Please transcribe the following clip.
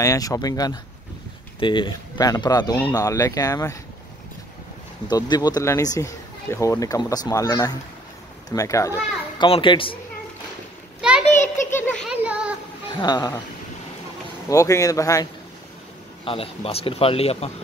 آئے آ شاپنگ کرن تے بھین بھرا دونوں نال لے کے آیا میں۔ ددھ دی بوتل لینی سی تے ہور نکا موٹا سامان لینا سی تے میں کہیا آ جاؤ۔ Come on kids. Daddy, chicken, hello. ہاں، واکنگ ان بیہائنڈ۔ آ لے باسکٹ پھڑ لئی آپاں۔